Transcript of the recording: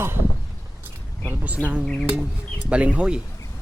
Talbos ng balinghoy.